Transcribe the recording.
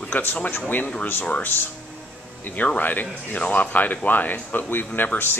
We've got so much wind resource in your riding, you know, off Haida Gwaii, but we've never